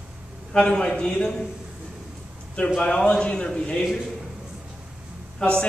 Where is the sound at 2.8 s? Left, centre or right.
Centre.